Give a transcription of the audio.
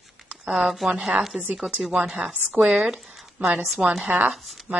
of 1/2 is equal to 1/2 squared minus 1/2 minus